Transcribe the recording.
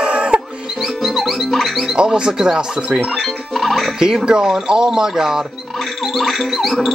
Almost a catastrophe. Keep going. Oh my god.